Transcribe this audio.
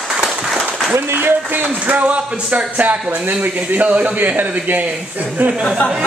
When the Europeans grow up and start tackling, then we can he'll be ahead of the game.